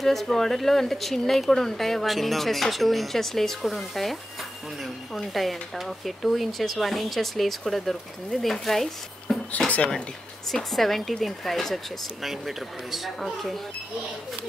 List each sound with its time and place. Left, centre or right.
0.0 s speech: centre
9.3 s a sound: centre
10.5 s speech: centre